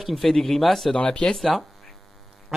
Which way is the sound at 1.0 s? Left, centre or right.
Left.